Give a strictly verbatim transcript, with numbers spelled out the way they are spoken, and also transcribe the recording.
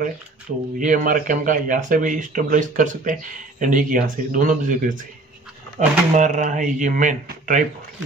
तो ये हमारा कैमरा यहाँ से भी स्टेबलाइज कर सकते हैं एंड एक यहाँ से, दोनों जगह से। अभी मार रहा है ये मेन ट्राइपॉड।